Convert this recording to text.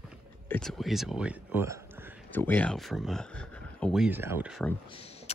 It's a ways away. It's a ways out from.